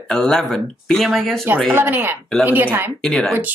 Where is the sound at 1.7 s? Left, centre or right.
Right.